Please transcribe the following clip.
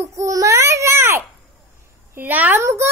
Kumar Roy. Ram.